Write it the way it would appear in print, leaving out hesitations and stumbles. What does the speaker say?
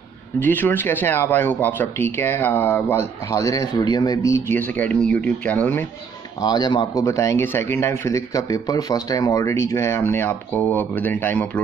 जी students, कैसे हैं आप? I hope आप सब ठीक हैं। हाजिर हैं इस वीडियो में भी GS academy YouTube channel में। आज हम आपको बताएंगे second time physics का paper. First time already जो है हमने आपको with in time upload.